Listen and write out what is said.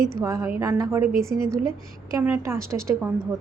ধোয়া হয়। রান্নাঘরে বেসিনে ধুলে কেমন একটা আস্তে আস্তে গন্ধ।